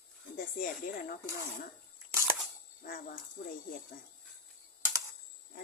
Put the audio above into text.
เป็นแต่แซ่บเด้ล่ะเนาะพี่น้องเนาะ ว่าบ่ผู้ใดเฮ็ดว่ะ